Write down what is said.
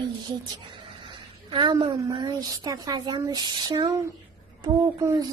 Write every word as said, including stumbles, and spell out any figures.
Gente, a mamãe está fazendo shampoo com os